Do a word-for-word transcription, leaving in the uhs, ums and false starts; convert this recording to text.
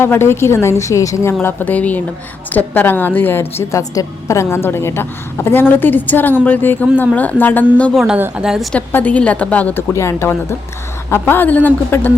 അവിടേക്ക് ഇരുന്നതിന് ശേഷം ഞങ്ങളപ്പോൾ ദേ വീണ്ടും സ്റ്റെപ്പ് ഇറങ്ങാമെന്ന് വിചാരിച്ച് സ്റ്റെപ്പ് ഇറങ്ങാൻ തുടങ്ങിയിട്ടാ. അപ്പം ഞങ്ങൾ തിരിച്ചിറങ്ങുമ്പോഴത്തേക്കും നമ്മൾ നടന്നു പോണത്, അതായത് സ്റ്റെപ്പ് അധികം ഇല്ലാത്ത ഭാഗത്ത് കൂടിയാണ് കേട്ടോ വന്നത്. അപ്പോൾ അതിൽ നമുക്ക് പെട്ടെന്ന്.